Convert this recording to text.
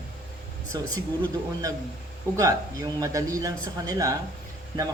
So siguro doon nag-ugat yung madali lang sa kanila na.